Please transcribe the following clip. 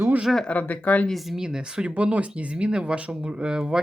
Дуже радикальні зміни, судьбоносні зміни в вашій.